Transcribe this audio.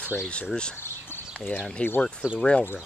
Fraser's, and he worked for the railroad.